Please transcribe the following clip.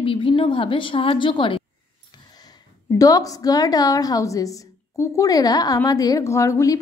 বিভিন্নভাবে সাহায্য করে। Dogs guard our houses. কুকুরেরা আমাদের ঘরগুলি।